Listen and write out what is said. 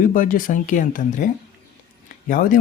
ಅವಿಭಾಜ್ಯ ಸಂಖ್ಯೆ ಅಂತಂದರೆ ಯಾವುದೇ.